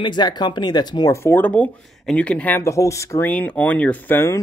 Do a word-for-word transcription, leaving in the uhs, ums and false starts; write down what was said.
Exact company that's more affordable, and you can have the whole screen on your phone.